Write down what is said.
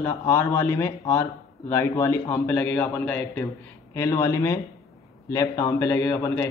Are वाले में are right वाले आर्म पे लगेगा अपन का एक्टिव, एल वाले में लेफ्ट आर्म पे लगेगा अपन का।